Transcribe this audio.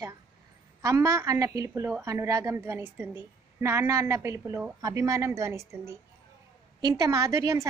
అమ్మ అన్న పిలుపులో అనురాగం ధ్వనిస్తుంది, నాన్న అన్న పిలుపులో అభిమానం ధ్వనిస్తుంది. ఇంత మాధుర్యం.